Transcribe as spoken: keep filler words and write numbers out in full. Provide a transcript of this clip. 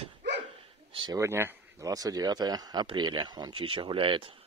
Сегодня двадцать девятое апреля. Он Чича гуляет.